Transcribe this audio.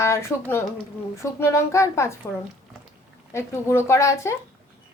আর শুকনো শুকনো লঙ্কা আর পাঁচফোড়ন একটু গুঁড়ো করা আছে।